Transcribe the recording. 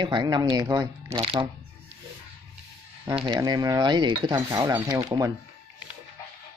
Khoảng 5.000 thôi là xong. Thì anh em lấy thì cứ tham khảo làm theo của mình.